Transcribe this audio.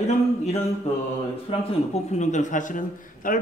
이런 그 수량성이 높은 품종들은 사실은.